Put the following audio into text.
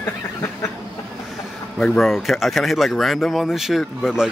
Like, bro, I kind of hit like random on this shit, but like.